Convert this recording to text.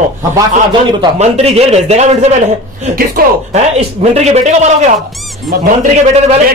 हाँ, बात सुनो, जल्दी बताओ। मंत्री जेल भेज देगा मिनट से पहले। किसको? है इस मंत्री के बेटे को मारोगे आप? मंत्री के बेटे से पहले।